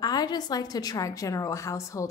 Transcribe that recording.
I just like to track general household